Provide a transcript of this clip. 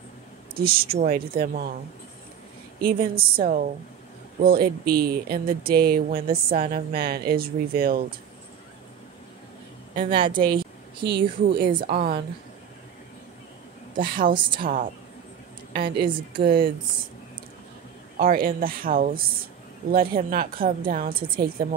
destroyed them all. Even so will it be in the day when the Son of Man is revealed. In that day, he who is on the housetop and his goods are in the house, let him not come down to take them